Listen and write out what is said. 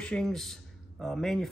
Bushings,